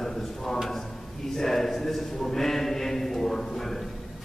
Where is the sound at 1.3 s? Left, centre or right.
Centre.